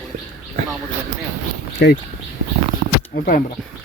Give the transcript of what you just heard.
മൂന്നാമത് തന്നെയാണ്. അഭിപ്രായം പറ.